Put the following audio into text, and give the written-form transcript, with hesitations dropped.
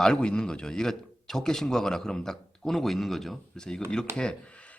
알고 있는 거죠. 얘가 적게 신고하거나 그러면 딱 꺼놓고 있는 거죠. 그래서 이거 이렇게.